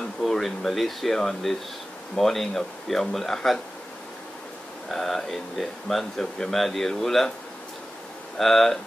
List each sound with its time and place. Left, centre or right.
0.2 s speech: centre
4.8 s speech: centre
8.4 s speech: centre